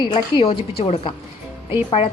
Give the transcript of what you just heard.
ഇളക്കി യോജിപ്പിച്ച് കൊടുക്കാം. ഈ പഴ.